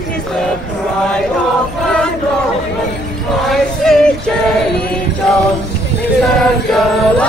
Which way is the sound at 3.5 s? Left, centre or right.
Centre.